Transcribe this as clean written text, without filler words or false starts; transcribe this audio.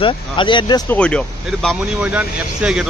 আজি এড্ৰেছটো কৈ দিয়ক। এইটো বামুণী মৈদান FCI গেটত।